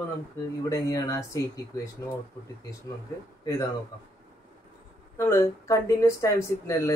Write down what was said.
അപ്പോൾ നമുക്ക് ഇവിടെ എങ്ങനെയാണ് ആ സ്റ്റേറ്റ് ഇക്വേഷനും ഔട്ട്പുട്ട് ഇക്വേഷനും നമുക്ക് എഴുതാൻ നോക്കാം. നമ്മൾ കണ്ടിന്യൂസ് ടൈം സിഗ്നലിൽ